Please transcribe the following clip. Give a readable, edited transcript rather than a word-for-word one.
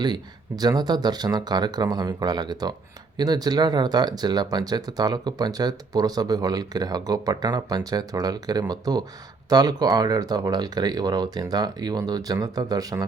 ಜನತಾ ದರ್ಶನ ಕಾರ್ಯಕ್ರಮ ಹಮ್ಮಿಕೊಳ್ಳಲಾಗಿತ್ತು. ಇನ್ನು ಜಿಲ್ಲಾಡಳಿತ, ಜಿಲ್ಲಾ ಪಂಚಾಯತ್, ತಾಲೂಕು ಪಂಚಾಯತ್, ಪುರಸಭೆ ಹೊಳಲ್ಕೆರೆ ಹಾಗೂ ಪಟ್ಟಣ ಪಂಚಾಯತ್ ಹೊಳಲ್ಕೆರೆ ಮತ್ತು ತಾಲೂಕು ಆಡಳಿತ ಹೊಳಲ್ಕೆರೆ ಇವರ ವತಿಯಿಂದ ಈ ಒಂದು ಜನತಾ ದರ್ಶನ.